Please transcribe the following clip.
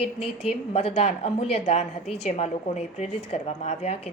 કીટની theme મતદાન અમૂલ્ય દાન હતી, જેમાં લોકોને પ્રેરિત કરવામાં આવ્યા કે.